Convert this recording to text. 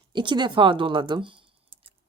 2 defa doladım.